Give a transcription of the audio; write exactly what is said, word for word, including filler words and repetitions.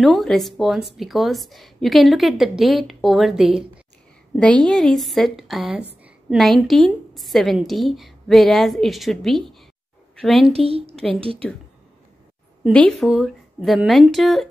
No response because you can look at the date over there. The year is set as nineteen seventy, whereas it should be twenty twenty-two. Therefore, the mentor